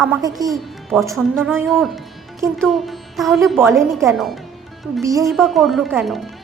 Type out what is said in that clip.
আমাকে কি পছন্দ নয় ওর? কিন্তু তাহলে বলেনি কেন? বিয়েই বা করলো কেন?